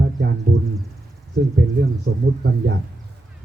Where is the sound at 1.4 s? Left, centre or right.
Right.